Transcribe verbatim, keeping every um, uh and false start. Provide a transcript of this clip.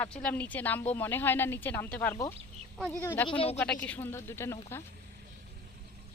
ভাবছিলাম নিচে নামবো, মনে হয় না নিচে নামতে পারবো। দেখো নৌকাটা কি সুন্দর, দুটো নৌকা।